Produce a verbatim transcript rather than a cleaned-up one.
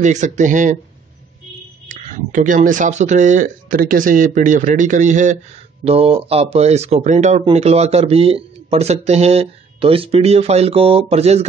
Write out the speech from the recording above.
देख सकते हैं, क्योंकि हमने साफ़ सुथरे तरीके से ये P D F ready करी है, तो आप इसको प्रिंट आउट निकलवा कर भी पढ़ सकते हैं। तो इस P D F file को परचेज़।